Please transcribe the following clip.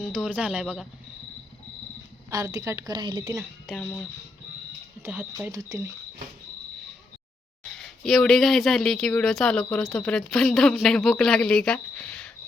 धूर झालाय बघा. अर्धी काटकं राहिली ती ना, त्यामुळं. आता हातपाय धुते मी. एवढी घाई झाली की व्हिडिओ चालू करूस तोपर्यंत पण दम नाही. भूक लागली का?